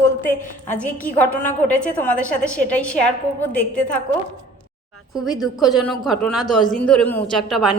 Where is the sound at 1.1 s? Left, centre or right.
Centre.